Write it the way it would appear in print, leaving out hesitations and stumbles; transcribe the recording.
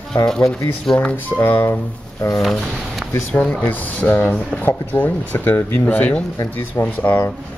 Well, these drawings, this one is a copy drawing. It's at the Wien Museum, and these ones are